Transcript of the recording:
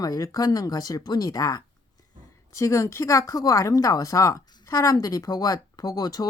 일컫는 것일 뿐이다. 지금 키가 크고 아름다워서 사람들이 보고.